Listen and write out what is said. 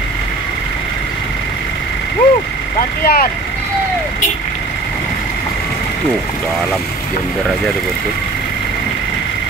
Gantian. Dalam jember aja tuh bosku.